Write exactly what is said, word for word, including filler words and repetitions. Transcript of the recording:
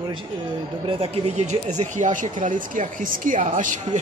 Dobré taky vědět, že Ezechiáš je kralický a Chizkiáš je.